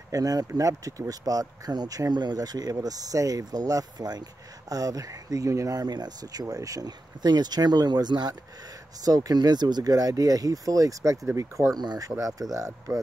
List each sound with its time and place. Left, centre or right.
0.1 s speech: right
5.8 s speech: right
6.4 s speech: right
9.0 s speech: right
11.8 s speech: right
12.1 s speech: right